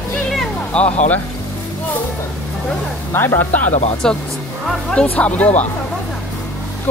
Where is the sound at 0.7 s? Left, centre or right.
Centre.